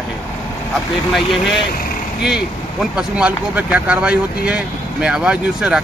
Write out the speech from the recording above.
है। अब देखना यह है कि उन पशु मालिकों पर क्या कार्रवाई होती है। मैं आवाज़ न्यूज़ से।